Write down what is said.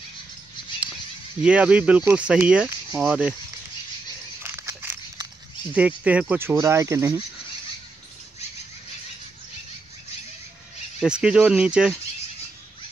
ये अभी बिल्कुल सही है और देखते हैं कुछ हो रहा है कि नहीं। इसकी जो नीचे।